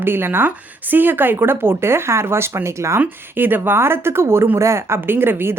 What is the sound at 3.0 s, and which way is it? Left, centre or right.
A woman's voice, right.